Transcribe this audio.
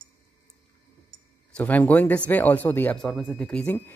So if I'm going this way, also the absorbance is decreasing.